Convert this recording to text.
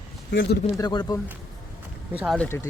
ഇങ്ങനത്തെ ഉടുപ്പിന് എത്ര കുഴപ്പം? നീ ഷാളിട്ടിട്ട്.